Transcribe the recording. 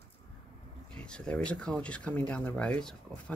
Okay, so there is a car just coming down the road. So I've got a funny